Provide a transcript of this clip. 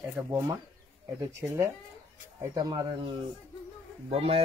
এটা বোমা, এটা ছেলে, এটা আমার বোমা।